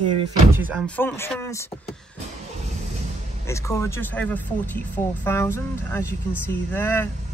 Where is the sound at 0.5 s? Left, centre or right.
Centre.